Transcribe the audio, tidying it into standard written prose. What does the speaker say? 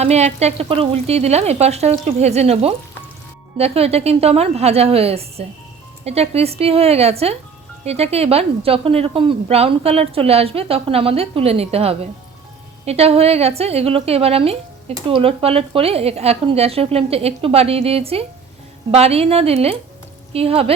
আমি একটা একটা করে উল্টিয়ে দিলাম, এপাশটাও একটু ভেজে নেব। দেখো এটা কিন্তু আমার ভাজা হয়ে এসছে, এটা ক্রিস্পি হয়ে গেছে। এটাকে এবার যখন এরকম ব্রাউন কালার চলে আসবে তখন আমাদের তুলে নিতে হবে। এটা হয়ে গেছে। এগুলোকে এবার আমি একটু ওলট পালট করে এখন গ্যাসের ফ্লেমটা একটু বাড়িয়ে দিয়েছি। বাড়িয়ে না দিলে কি হবে,